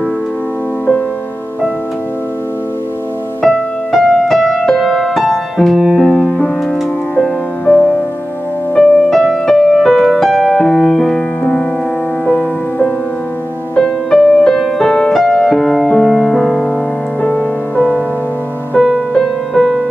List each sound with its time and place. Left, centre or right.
3.9 s music: centre
8.7 s music: centre
17.2 s music: centre
18.8 s music: centre